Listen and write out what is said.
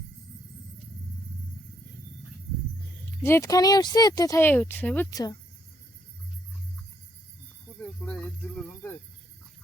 যেখানে উঠছে তেথায় উঠছে, বুঝছো? ফুলে ফুলে।